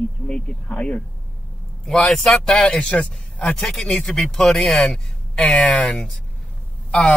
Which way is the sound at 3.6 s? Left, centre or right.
Centre.